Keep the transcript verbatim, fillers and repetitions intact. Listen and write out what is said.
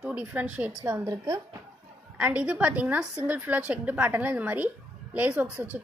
Two different ஷேட்ஸில் வந்திருக்கு. And இது பார்த்தீங்கன்னா சிங்கிள் ஃபுல்லாக செக்டு பேட்டர்னில் இந்த மாதிரி லேஸ் ஒர்க்ஸ் வச்சு.